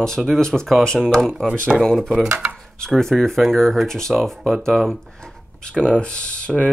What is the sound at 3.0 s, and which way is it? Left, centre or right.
Speech, centre.